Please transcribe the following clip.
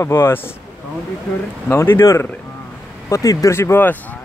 Bos? Bangun tidur. Bangun tidur. Kok tidur sih, Bos?